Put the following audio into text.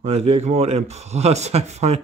On his vehicle mode, and plus I